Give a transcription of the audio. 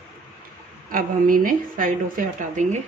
अब हम इन्हें साइडों से हटा देंगे।